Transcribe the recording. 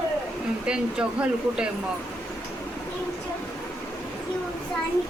त्यांच्या घल कुठे मग? त्यांच्या दिवसांनी.